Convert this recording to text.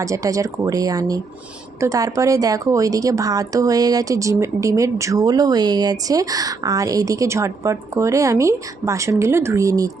বাজার টাজার করে আনে। তো তারপরে দেখো ওইদিকে ভাতও হয়ে গেছে, ডিমের ঝোলও হয়ে গেছে, আর এইদিকে ঝটপট করে আমি বাসনগুলো ধুয়ে নিচ্ছি।